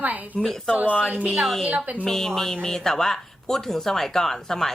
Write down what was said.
มัย มีโซวอนมี ที่เราเป็น มี โซวอน มีแต่ว่าพูดถึงสมัยก่อนสมัย